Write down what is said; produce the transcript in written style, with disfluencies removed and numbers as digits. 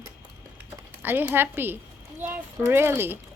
Are you happy? Yes. Really?